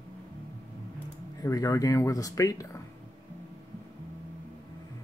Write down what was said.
Here we go again with the speed.